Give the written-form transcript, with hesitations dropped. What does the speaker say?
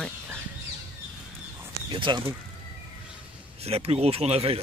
Regarde ça un peu. C'est la plus grosse qu'on a fait là.